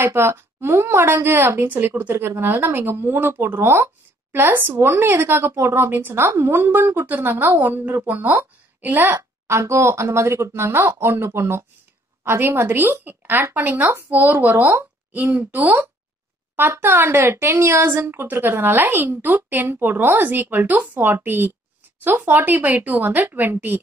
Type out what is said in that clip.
இப்போ மும்மடங்கு அப்படின்னு சொல்லி கொடுத்துருக்கிறதுனால நம்ம இங்க 3 போடுறோம். பிளஸ் 1 எதுக்காக போடுறோம் அப்படின்னு சொன்னா முன்புன்னு கொடுத்துருந்தாங்கன்னா 1 போடணும், இல்ல அகோ அந்த மாதிரி கொடுத்துருந்தாங்கன்னா 1 போடணும். அதே மாதிரி ஆட் பண்ணீங்கன்னா 4 வரும். இன்டூ 10 ஆண்டு 10 இயர்ஸ்ன்னு கொடுத்துருக்கிறதுனால இன்டூ 10 போடுறோம் is equal to 40. So 40 by 2 வந்து 20.